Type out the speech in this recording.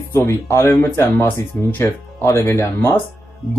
Ծովի արևմտյան մասից մինչև արևելյան մաս։